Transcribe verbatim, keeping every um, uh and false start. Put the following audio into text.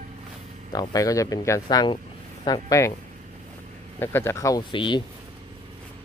ต่อไปก็จะเป็นการสร้างสร้างแป้ง แล้วก็จะเข้าสี